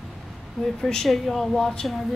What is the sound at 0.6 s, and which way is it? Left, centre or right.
Speech, centre.